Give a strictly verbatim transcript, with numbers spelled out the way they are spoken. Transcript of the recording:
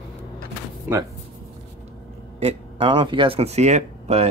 Look. It, I don't know if you guys can see it, but